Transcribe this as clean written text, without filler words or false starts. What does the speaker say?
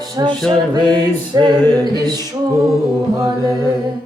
Şaşar Veysel iş bu hale.